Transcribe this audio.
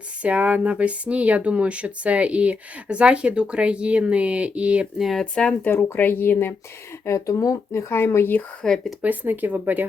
Навесні. Я думаю, що це і захід України, і центр України. Тому нехай моїх підписників оберігає.